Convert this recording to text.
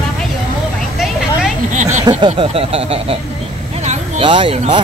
Phải vừa mua 7 kg 2 kg. Rồi mở.